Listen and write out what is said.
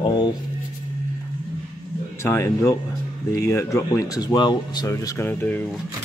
All tightened up, the drop links as well, so we're just going to do